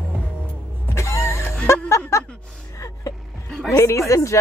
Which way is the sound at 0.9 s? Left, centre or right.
Left.